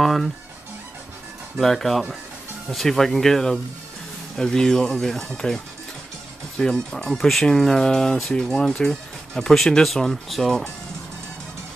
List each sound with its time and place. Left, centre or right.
0.0 s music: centre
1.6 s speech: centre
6.6 s speech: centre